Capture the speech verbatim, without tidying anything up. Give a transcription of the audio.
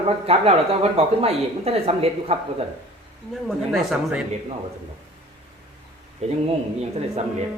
ว่ากลับแล้วแล้วแต่เพิ่นบอกขึ้นมาอีกมันทันได้สำเร็จอยู่ครับว่าซั่น ยังบ่ทันได้สำเร็จ เนาะว่าซั่นดอกก็ยังงงยังทันได้สำเร็จ